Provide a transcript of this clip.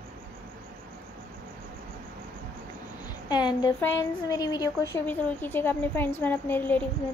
And friends, मेरी video को share भी ज़रूर कीजिएगा अपने फ्रेंड्स में, अपने रिलेटिव्स में।